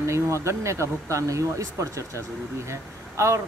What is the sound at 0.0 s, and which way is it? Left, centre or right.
Speech, right.